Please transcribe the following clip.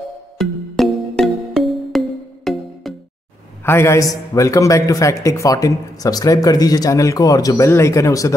Hi guys, welcome back to Fact Tech 14। Subscribe कर दीजिए channel को और जो बेल आइकन है उसे।